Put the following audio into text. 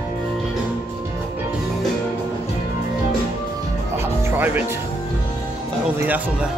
Private. That's all the